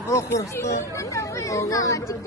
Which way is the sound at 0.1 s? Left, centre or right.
Left.